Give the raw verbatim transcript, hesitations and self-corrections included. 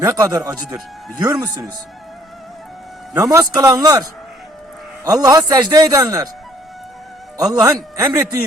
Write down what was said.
Ne kadar acıdır biliyor musunuz? Namaz kılanlar, Allah'a secde edenler, Allah'ın emrettiği